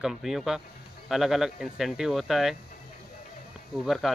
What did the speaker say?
कंपनियों का अलग अलग इंसेंटिव होता है। ऊबर का।